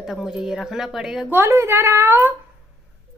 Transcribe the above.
तब मुझे ये रखना पड़ेगा। गोलू इधर आओ।